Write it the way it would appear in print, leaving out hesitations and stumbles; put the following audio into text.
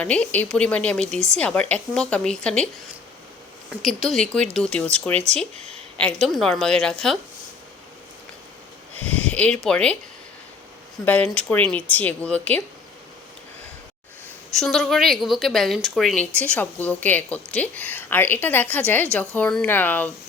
এই পরিমাণে আমি দিয়েছি। আবার এক মগ আমি এখানে কিন্তু লিকুইড দুধ ইউজ করেছি, একদম নর্মালে রাখা। এরপরে ব্যালেন্স করে নিচ্ছি এগুলোকে, সুন্দর করে এগুলোকে ব্যালেন্স করে নিচ্ছি সবগুলোকে একত্রে। আর এটা দেখা যায় যখন